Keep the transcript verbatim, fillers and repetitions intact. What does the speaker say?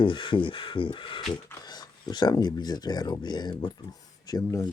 Tu sam nie widzę, co ja robię, bo tu ciemno.